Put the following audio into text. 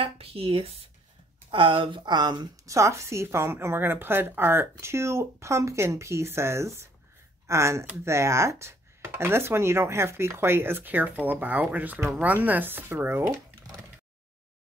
Piece of soft seafoam, and we're going to put our two pumpkin pieces on that. And this one you don't have to be quite as careful about. We're just going to run this through.